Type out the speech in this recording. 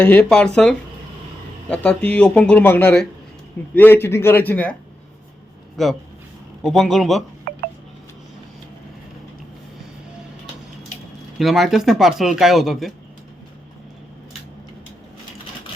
हे पार्सल आता ती ओपन करून बघणार आहे. ए, चिटिंग करायची नाही ग, ओपन करून बघ. हिला माहितच नाही पार्सल काय होतं ते.